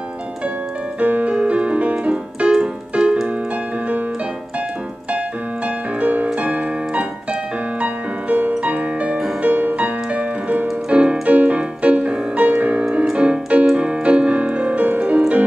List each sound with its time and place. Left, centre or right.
0.9 s music: right
1.3 s keyboard: right
5.9 s music: right